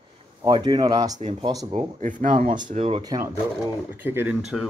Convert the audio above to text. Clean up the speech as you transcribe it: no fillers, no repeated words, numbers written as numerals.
I do not ask the impossible. If no one wants to do it or cannot do it, we'll kick it into